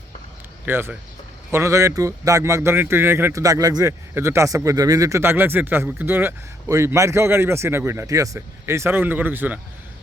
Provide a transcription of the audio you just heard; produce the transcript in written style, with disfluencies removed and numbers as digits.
ঠিক আছে। কোনো জায়গায় একটু দাগ মাগ ধরেন, একটু এখানে একটু দাগ লাগছে, একটু টাচ আপ করে দিলাম, একটু দাগ লাগছে, একটু টাচ, কিন্তু ওই মায়ের খাওয়া গাড়ি বেচে না করি না, ঠিক আছে। এই ছাড়া অন্য কোনো কিছু না।